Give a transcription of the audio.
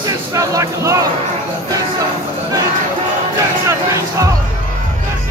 Smell like a love.